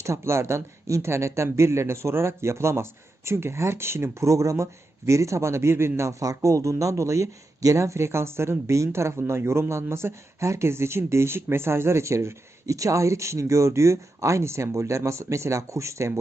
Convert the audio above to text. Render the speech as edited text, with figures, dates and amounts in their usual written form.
Kitaplardan, internetten birilerine sorarak yapılamaz. Çünkü her kişinin programı, veri tabanı birbirinden farklı olduğundan dolayı gelen frekansların beyin tarafından yorumlanması herkes için değişik mesajlar içerir. İki ayrı kişinin gördüğü aynı semboller, mesela kuş sembolü.